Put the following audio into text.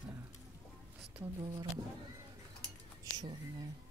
100 долларов. Черные.